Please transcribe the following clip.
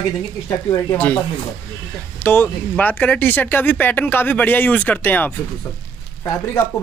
देंगे किस टाइप की वैरायटी हमारे पास मिल जाती है, ठीक है। तो बात करें टी शर्ट का भी पैटर्न काफ़ी बढ़िया यूज़ करते हैं आप। बिल्कुल सर, फैब्रिक आपको।